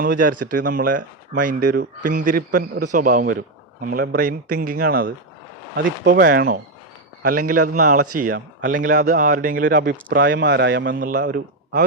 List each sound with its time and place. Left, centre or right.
0.0 s speech: right
6.1 s speech: right